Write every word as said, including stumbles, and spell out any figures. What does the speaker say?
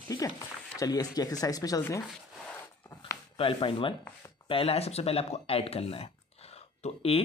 ठीक है, चलिए इसकी एक्सरसाइज पे चलते हैं। Twelve point one पहला है, सबसे पहले आपको ऐड करना है, तो एट।